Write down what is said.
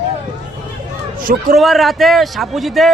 শুক্রবার রাতে সাপুজিতে।